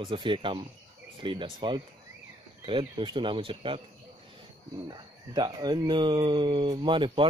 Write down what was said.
O să fie cam slick de asfalt, cred, nu știu, n-am încercat. Da, în mare parte.